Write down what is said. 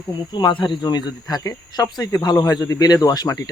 উঁচু মাঝারি জমি যদি থাকে সবচাইতে ভালো হয় যদি বেলে দোআঁশ মাটিটা।